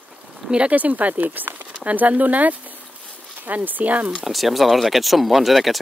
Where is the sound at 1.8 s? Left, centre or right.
Right.